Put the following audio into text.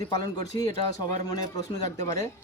পালন করছি, এটা সবার মনে প্রশ্ন জাগতে পারে।